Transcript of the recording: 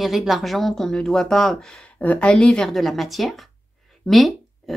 De l'argent, qu'on ne doit pas aller vers de la matière, mais